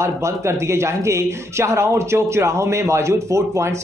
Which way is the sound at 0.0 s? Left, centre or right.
Right.